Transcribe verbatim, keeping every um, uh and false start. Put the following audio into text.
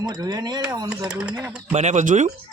બને પછી જોયું.